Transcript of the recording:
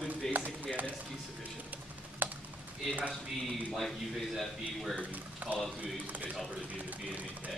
Would basic KMS be sufficient? It has to be like UV's FB, where you call up to a user space helper to do the VMA.